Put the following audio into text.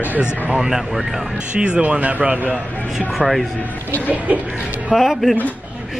Is on that workout. She's the one that brought it up. She crazy. What happened?